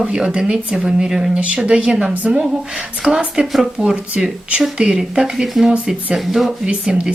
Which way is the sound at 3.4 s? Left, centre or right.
Centre.